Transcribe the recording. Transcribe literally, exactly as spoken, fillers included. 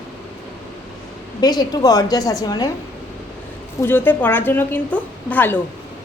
বেশ একটু গর্জাস আছে, মানে পুজোতে পরার জন্য কিন্তু ভালো।